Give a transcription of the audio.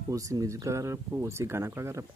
उसी म्यूजिक को अगर आपको उसी गाना को अगर आपको।